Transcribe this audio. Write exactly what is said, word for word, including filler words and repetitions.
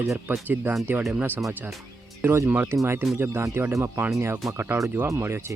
હજાર પચીસ દાંતીવાડા ડેમના સમાચાર. રોજ મળતી માહિતી મુજબ દાંતીવાડા ડેમમાં પાણીની આવકમાં ઘટાડો જોવા મળ્યો છે.